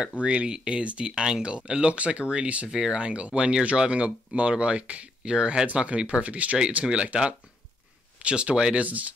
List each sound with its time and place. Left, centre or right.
0.2 s speech: right
8.8 s speech: right